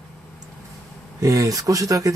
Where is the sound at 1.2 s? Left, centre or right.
Right.